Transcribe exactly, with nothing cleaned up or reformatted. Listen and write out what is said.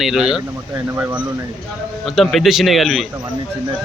ఈరోజు? కింద మొత్తం ఎనభై బండ్లు ఉన్నాయి. మొత్తం పెద్ద చిన్న కలిపి. మొత్తం అన్ని చిన్న.